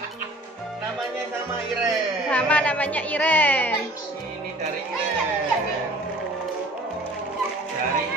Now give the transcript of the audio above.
Namanya sama Iren. Sama namanya Iren. Ini dari Iren. Dari